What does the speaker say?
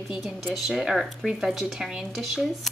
Vegan dishes, or 3 vegetarian dishes.